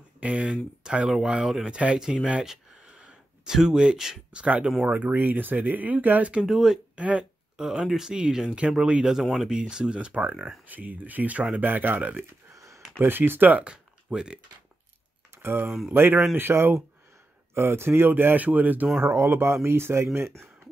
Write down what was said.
and Tyler Wilde in a tag team match, to which Scott D'Amore agreed and said, you guys can do it at Under Siege. And Kimberly doesn't want to be Susan's partner. She's trying to back out of it, but she's stuck with it. Later in the show, Tenille Dashwood is doing her All About Me segment.